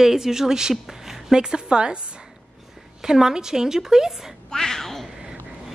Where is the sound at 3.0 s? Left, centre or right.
Centre.